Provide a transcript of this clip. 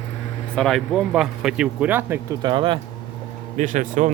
Сарай бомба, хотів курятник тут, але більше всього.